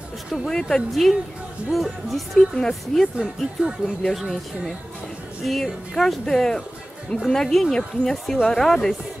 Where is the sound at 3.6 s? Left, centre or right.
Centre.